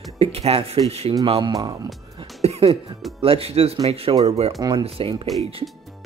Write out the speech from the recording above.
Catfishing my mom. Let's just make sure we're on the same page.